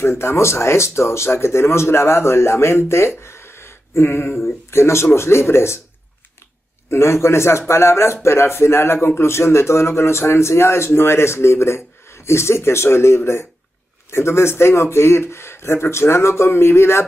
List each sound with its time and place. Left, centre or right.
0.2 s speech: left
3.2 s a sound: left
4.6 s speech: left
6.9 s speech: left